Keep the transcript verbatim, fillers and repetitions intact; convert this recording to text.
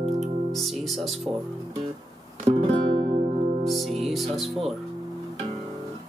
C sus four, C sus four.